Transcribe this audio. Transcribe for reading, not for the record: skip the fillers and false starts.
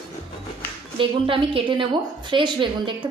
বেগুনটা আমি কেটে নেব, ফ্রেশ বেগুন দেখতে।